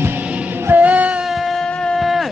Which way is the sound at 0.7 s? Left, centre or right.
Right.